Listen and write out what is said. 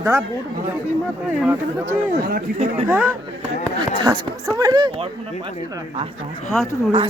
দাঁড়া, বোট হ্যাঁ, সময় রে হাত ধরে।